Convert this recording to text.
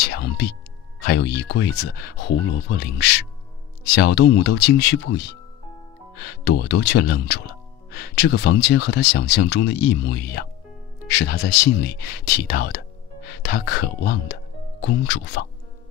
墙壁，还有一柜子胡萝卜零食。小动物都惊虚不已，朵朵却愣住了。这个房间和他想象中的一模一样，是他在信里提到的，他渴望的公主房。